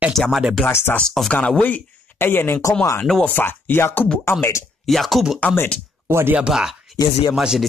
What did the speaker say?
Ɛde ama the Black Stars of Ghana. Wei ɛyɛ ne nkɔmɔ a ne wɔfa Yakubu Ahmed wɔde aba a yɛdze yɛ match.